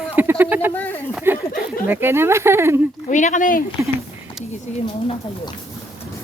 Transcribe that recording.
Utang niyo naman. Baka naman. Uwi na kami. Sige, sige, mauna kayo.